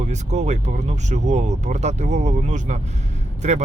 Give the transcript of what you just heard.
Обов'язково і повернувши голову. Повертати голову нужно, треба.